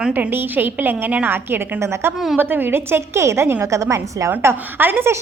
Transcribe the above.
പറഞ്ഞിട്ടുണ്ട് ഈ ഷേപ്പിൽ എങ്ങനെയാണ് ആക്കിയെടുക്കേണ്ടതെന്നൊക്കെ. അപ്പോൾ മുമ്പത്തെ വീഡിയോ ചെക്ക് ചെയ്താൽ നിങ്ങൾക്കത് മനസ്സിലാവും കേട്ടോ. അതിനുശേഷം.